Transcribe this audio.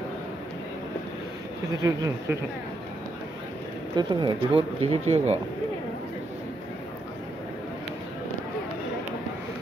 Duduk, duduk, duduk. Duduk, di video kok.